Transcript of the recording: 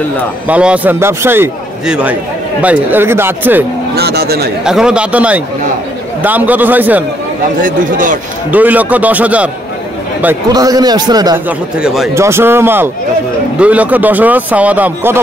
ভালো আছেন? ব্যবসায়ী? জি ভাই। ভাই এটা কি দাঁতছে? না, দাঁতে নাই। এখনো দাঁতে নাই। দাম কত চাইছেন? দাম চাই 210। 2,10,000। ভাই কোথা থেকে নিয়ে আসছেন এটা? যশোর থেকে ভাই। যশোরের মাল। 2,10,000 চাওয়া দাম। কত?